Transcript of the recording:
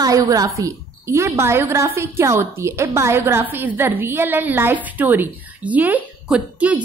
Biography, ये biography क्या होती है? A biography is the real and life story. ये खुद की